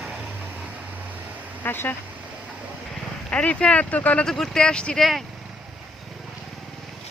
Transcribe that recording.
আসা। আরে রিফাত, তোর কলেজে ঘুরতে আসছি রে।